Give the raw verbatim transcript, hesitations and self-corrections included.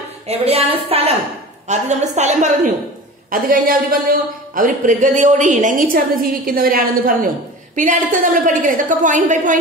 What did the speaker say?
എവിടെയാണ് സ്ഥലം? ആദ്യം നമ്മൾ സ്ഥലം പറഞ്ഞു. അത് കഴിഞ്ഞ് അവർ പറഞ്ഞു അവർ പ്രകൃതിയോട് ഇണങ്ങിച്ചേർന്ന് ജീവിക്കുന്നവരാണെന്ന് പറഞ്ഞു. പിന്നെ അടുത്തത് നമ്മൾ പഠിക്കണം, ഇതൊക്കെ point by point.